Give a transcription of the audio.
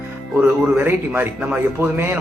ஒரு வெரைட்டி மாதிரி நம்ம எப்போதுமே.